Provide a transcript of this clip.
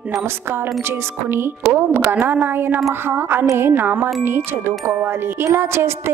నమస్కారం చేసుకుని ఓం గణనాయ నమః అనే నామాన్ని చదువుకోవాలి. ఇలా చేస్తే